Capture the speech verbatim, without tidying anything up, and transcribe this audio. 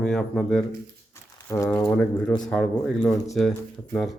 আমি আপনাদের অনেক ভিডিও ছাড়বো। এগুলো হচ্ছে আপনার।